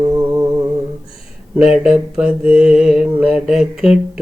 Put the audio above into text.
நடப்பது நடக்கட்டும்.